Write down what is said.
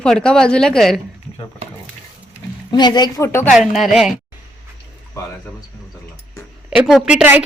फडका बाजूला कर. मी याचा एक फोटो काढणार आहे. पाल्याचा बस मी उतरला. ए पोपटी, ट्राय.